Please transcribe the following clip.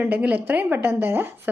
ഉണ്ടെങ്കിൽ എത്രയും പെട്ടെന്ന് തന്നെ.